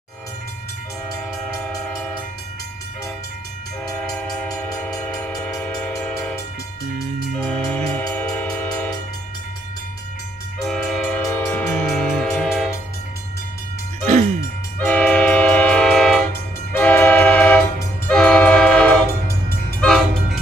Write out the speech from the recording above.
(no speech)